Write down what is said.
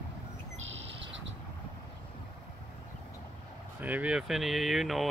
Maybe if any of you know